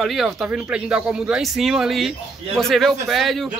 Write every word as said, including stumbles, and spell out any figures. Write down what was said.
Ali, ó, tá vendo o prédio da Aquamundo lá em cima ali. Você vê o prédio.